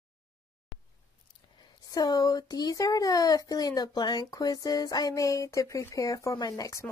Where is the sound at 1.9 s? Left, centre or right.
Left.